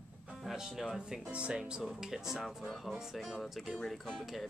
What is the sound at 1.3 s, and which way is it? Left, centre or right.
Speech, centre.